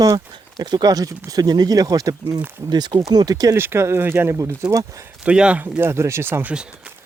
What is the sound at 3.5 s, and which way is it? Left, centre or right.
Speech, right.